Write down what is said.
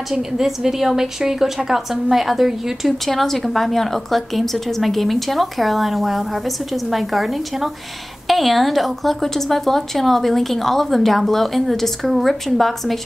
Watching this video, make sure you go check out some of my other YouTube channels. You can find me on Okluk Games, which is my gaming channel, Carolina Wild Harvest, which is my gardening channel, and Okluk, which is my vlog channel. I'll be linking all of them down below in the description box, so make sure